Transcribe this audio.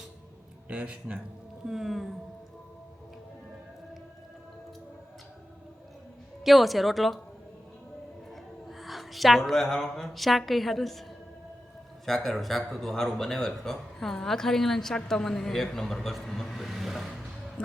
Test ને. કેવો છે રોટલો? શાક? રોટલો સારો છે. શાક કઈ સારું છે? શાક તો તું સારું બનાવે જ છો. હા, આખા રીંગણાનું શાક તો મને એક નંબર વસ્તુ મસ્ત બન્યું બરાબર.